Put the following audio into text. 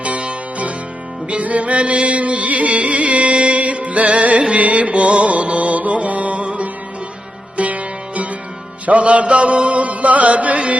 Bizim elin yiğitleri bol olur. Çalar davulları.